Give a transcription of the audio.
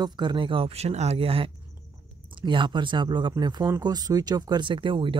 Of करने का option आ गया है। यहाँ पर से आप लोग अपने फ़ोन को स्विच ऑफ कर सकते हो।